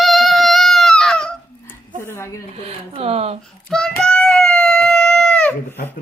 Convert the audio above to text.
들어가기는 들어가서. 어. 그래도 밥.